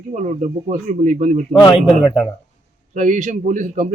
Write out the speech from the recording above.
వాళ్ళు డబ్బు కోసం మిమ్మల్ని ఇబ్బంది పెడుతున్నారు. ఇబ్బంది పెడతాను. సో ఈ విషయం పోలీసులు కంప్లైంట్.